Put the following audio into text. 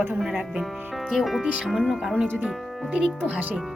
কথা মনে রাখবেন, কেউ অতি সামান্য কারণে যদি অতিরিক্ত হাসে,